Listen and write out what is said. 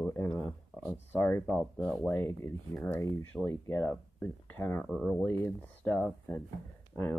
And sorry about the lag in here. I usually get up kind of early and stuff, and I